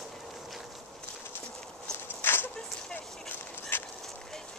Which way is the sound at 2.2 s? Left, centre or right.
Left.